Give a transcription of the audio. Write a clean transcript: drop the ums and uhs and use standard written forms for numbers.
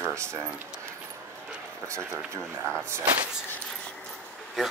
Interesting. Looks like they're doing the outside.